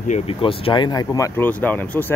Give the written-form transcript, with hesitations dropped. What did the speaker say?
Here because Giant Hypermart closed down. I'm so sad.